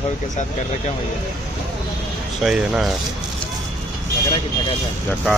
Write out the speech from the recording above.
के साथ कर रहे क्या भैया? सही है ना? लग रहा है कि झकास है। झकास।